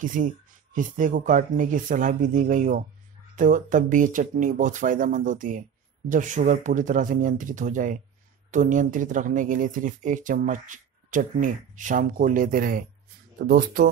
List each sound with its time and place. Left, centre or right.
0.0 s speech: right